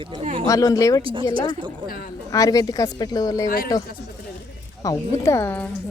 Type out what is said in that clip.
ಅಲ್ಲೊಂದು ಲೇಔಟ್ ಇದೆಯಲ್ಲ, Ayurvedic hospital layout. ಹೌದಾ?